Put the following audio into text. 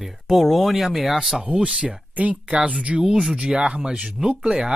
Polônia ameaça a Rússia em caso de uso de armas nucleares.